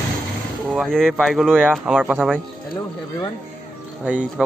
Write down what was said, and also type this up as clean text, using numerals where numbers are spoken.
অ' আহি আহি পাই গ'লোঁ, এয়া আমাৰ পাছা ভাই। Hello everyone. ভাই, কিবা।